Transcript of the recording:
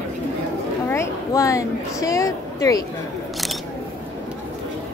All right, 1, 2, 3.